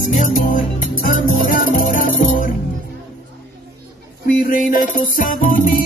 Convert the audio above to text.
Mi amor, amor, amor, amor. Mi reina y cosa bonita.